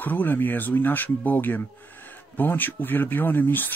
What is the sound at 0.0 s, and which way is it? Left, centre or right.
Speech, left.